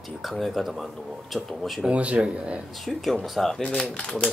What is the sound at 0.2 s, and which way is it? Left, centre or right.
Speech, centre.